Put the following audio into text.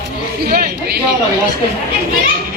घ्यावं लागलं असतं.